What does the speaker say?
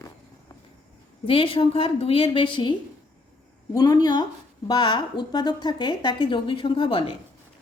যে সংখ্যার দুইয়ের বেশি গুণনীয়ক বা উৎপাদক থাকে তাকে যৌগিক সংখ্যা বলে।